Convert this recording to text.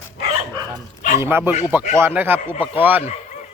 นี่มาเบิ่งอุปกรณ์นะครับ อุปกรณ์